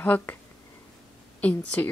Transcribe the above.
Hook, insert